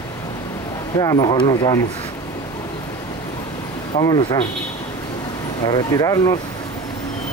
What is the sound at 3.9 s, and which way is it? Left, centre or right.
Speech, centre.